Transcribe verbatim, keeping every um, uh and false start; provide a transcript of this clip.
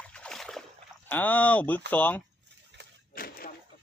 อ้าวบึกสอง